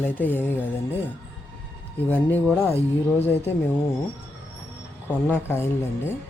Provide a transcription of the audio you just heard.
అయితే ఏమీ కాదండి. ఇవన్నీ కూడా ఈరోజు అయితే మేము కొన్న కాయిన్లు అండి.